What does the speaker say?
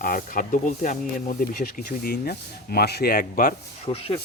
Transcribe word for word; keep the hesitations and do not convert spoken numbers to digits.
আর খাদ্য বলতে আমি এর মধ্যে বিশেষ কিছুই দিই না। মাসে একবার সর্ষের।